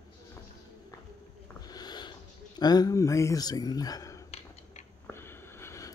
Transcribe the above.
Amazing.